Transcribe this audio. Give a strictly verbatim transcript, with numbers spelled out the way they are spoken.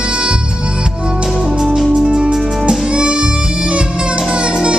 (no speech)